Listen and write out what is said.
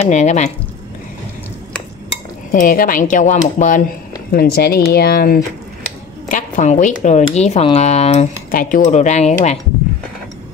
Nè các bạn. Thì các bạn cho qua một bên, mình sẽ đi cắt phần huyết rồi với phần cà chua rồi ra nha các bạn.